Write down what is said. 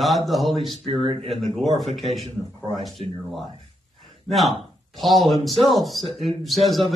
God the Holy Spirit and the glorification of Christ in your life. Now, Paul himself says of